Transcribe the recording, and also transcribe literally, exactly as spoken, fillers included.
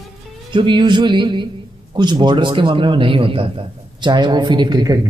जो कि यूजुअली कुछ बॉर्डर्स के मामले में नहीं होता, चाहे वो फिर क्रिकेट।